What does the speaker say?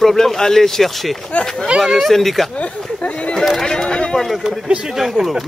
Problème, allez chercher, voir le syndicat. Allez voir le syndicat. Monsieur Djangolo.